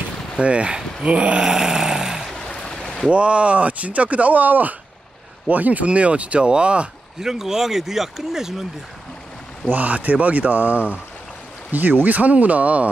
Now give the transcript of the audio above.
네. 와, 진짜 크다. 와, 와. 와, 힘 좋네요, 진짜. 와. 이런 거 어항에 넣어야 끝내주는데. 와, 대박이다. 이게 여기 사는구나.